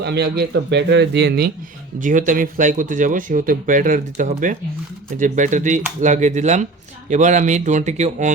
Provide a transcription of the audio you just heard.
আমি আগে একটা ব্যাটারি দিয়ে নিই, যেহেতু আমি ফ্লাই করতে যাব সেহেতু ব্যাটারি দিতে হবে। যে ব্যাটারি লাগিয়ে দিলাম। এবার আমি ড্রোনটিকে অন।